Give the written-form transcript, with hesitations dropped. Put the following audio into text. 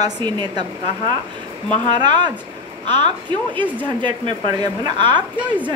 दासी ने तब कहा, महाराज आप क्यों इस झंझट में पड़ गए, भला आप क्यों इस